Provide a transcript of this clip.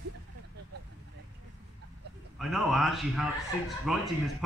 I now actually have, since writing this